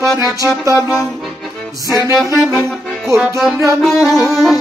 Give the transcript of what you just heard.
Recitalul, Zenelelu, Cordoneanu.